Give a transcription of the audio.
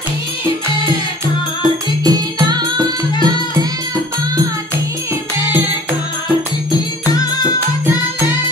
में, काठ की नाव चले पानी में, काठ की नाव चले।